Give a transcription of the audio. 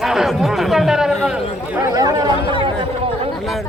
முத்துக்கவுண்டர் அவர்கள்.